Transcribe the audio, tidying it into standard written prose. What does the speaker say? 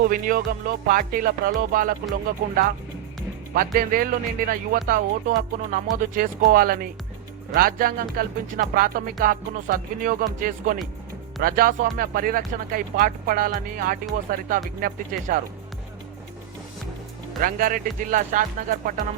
వినియోగంలో పార్టీల ప్రలోభాలకు లొంగకుండా 18 ఏళ్లు నిండిన యువత ఓటు హక్కును నమోదు చేసుకోవాలని, రాజ్యాంగం కల్పించిన ప్రాథమిక హక్కును సద్వినియోగం చేసుకొని ప్రజాస్వామ్య పరిరక్షణకై పాటుపడాలని ఆర్డీఓ సరిత విజ్ఞప్తి చేశారు. రంగారెడ్డి జిల్లా షాద్నగర్ పట్టణం.